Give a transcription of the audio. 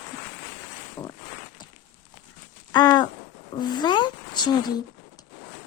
От. А ввечері.